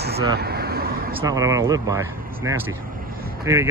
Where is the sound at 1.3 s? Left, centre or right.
Centre.